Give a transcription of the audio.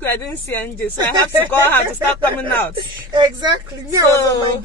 I didn't see NJ, so I have to call her to start coming out. Exactly. Me, I was on my